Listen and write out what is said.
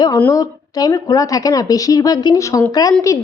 অন্য টাইমে খোলা থাকে না, বেশিরভাগ দিনই সংক্রান্তির।